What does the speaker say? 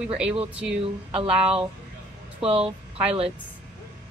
We were able to allow 12 pilots.